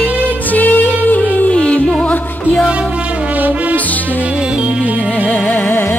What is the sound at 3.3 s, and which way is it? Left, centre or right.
Music, right.